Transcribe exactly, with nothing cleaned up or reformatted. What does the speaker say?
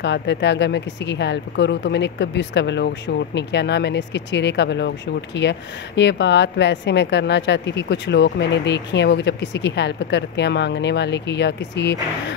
आदत है, अगर मैं किसी की हेल्प करूँ तो मैंने कभी उसका व्लॉग शूट नहीं किया, ना मैंने इसके चेहरे का व्लॉग शूट किया। ये बात वैसे मैं करना चाहती थी, कुछ लोग मैंने देखी हैं वो जब किसी की हेल्प करते हैं मांगने वाले की या किसी।